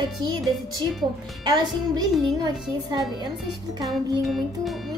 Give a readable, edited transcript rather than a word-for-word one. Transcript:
Aqui, desse tipo, elas têm um brilhinho aqui, sabe? Eu não sei explicar, é um brilhinho muito, muito.